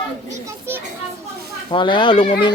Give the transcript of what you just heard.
พอแล้วลุงบ่มี